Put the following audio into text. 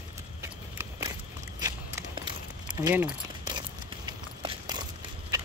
Ayan o.